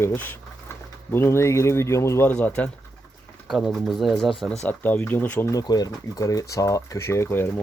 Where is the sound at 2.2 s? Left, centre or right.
Centre.